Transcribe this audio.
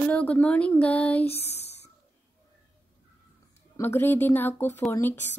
Hello, good morning guys. Mag-ready na ako for next